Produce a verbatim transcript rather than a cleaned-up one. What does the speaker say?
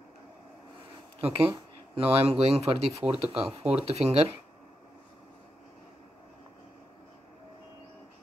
Okay, now I am going for the fourth fourth finger.